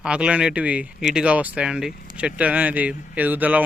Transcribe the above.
ఆకులు అనేటివి నీట్గా వస్తాయండి. చెట్టు అనేది ఎదుగుదల.